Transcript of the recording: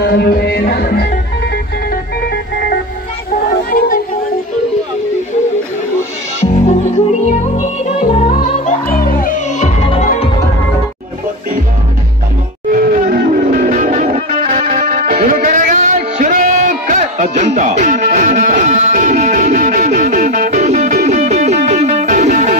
शुरू करेगा, शुरू कर। अजंता।